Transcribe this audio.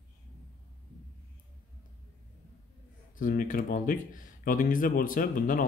Tizimga kirib oldik. Yodingizda bo'lsa, bundan